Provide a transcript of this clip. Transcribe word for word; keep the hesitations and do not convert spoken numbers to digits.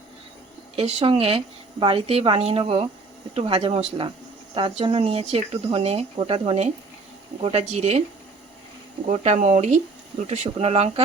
এর সঙ্গে বাড়িতেই বানিয়ে নেব একটু ভাজা মশলা। তার জন্য নিয়েছি একটু ধনে, গোটা ধনে, গোটা জিরে, গোটা মৌরি, দুটো শুকনো লঙ্কা।